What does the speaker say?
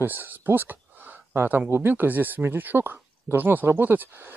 То есть спуск, а там глубинка, здесь мелячок. Должно сработать.